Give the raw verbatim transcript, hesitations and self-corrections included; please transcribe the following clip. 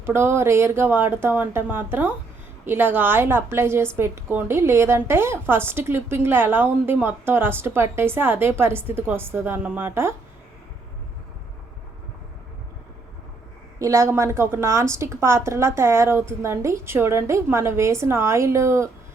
ఎప్పుడో రేర్గా వాడుతామంటే మాత్రం ఇలాగ ఆయిల్ అప్లై చేసి పెట్టుకోండి. లేదంటే ఫస్ట్ క్లిప్పింగ్లో ఎలా ఉంది మొత్తం రస్ట్ పట్టేసి అదే పరిస్థితికి వస్తుంది అన్నమాట. ఇలాగ మనకు ఒక నాన్ స్టిక్ పాత్రలా తయారవుతుందండి. చూడండి, మనం వేసిన ఆయిల్.